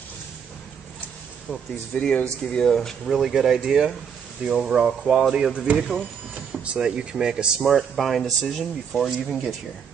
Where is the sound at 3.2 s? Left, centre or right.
Centre.